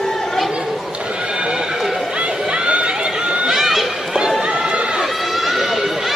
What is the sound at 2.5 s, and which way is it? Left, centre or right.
Run, right.